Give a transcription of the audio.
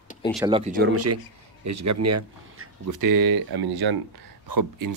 انشالله که جور میشه، هیچ گپ نیه. گفته امینی جان، خب.